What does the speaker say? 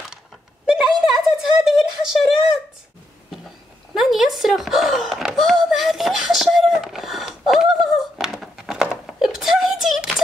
من أين أتت هذه الحشرات؟ من يصرخ؟ أوه، ما هذه الحشرة؟ أوه، ابتعدي.